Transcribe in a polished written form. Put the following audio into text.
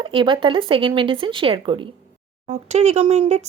এবার তাহলে second medicine share করি। Doctor recommended.